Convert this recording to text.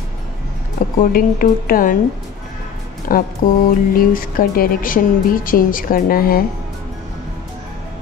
According to turn आपको leaves का direction भी चेंज करना है।